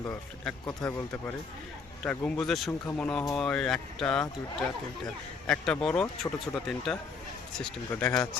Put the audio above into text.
এক কথায় বলতে পারি। এটা গম্বুজের সংখ্যা মনে হয় একটা, দুইটা, তিনটা, একটা বড়, ছোট ছোট তিনটা সিস্টেম করে দেখা যাচ্ছে।